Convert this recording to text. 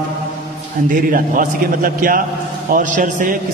अंधेरी रात। गासिक मतलब क्या और शर से?